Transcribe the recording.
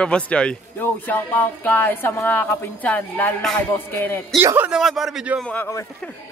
Boss Choy. Yo, shout out kay sa mga kapinsan, lalo na kay Boss Kenneth. Yo naman, pare, video mo mga kamay.